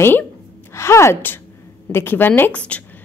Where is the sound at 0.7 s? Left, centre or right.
Left.